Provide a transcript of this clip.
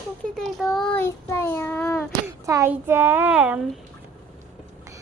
포피들도 있어요. 자, 이제.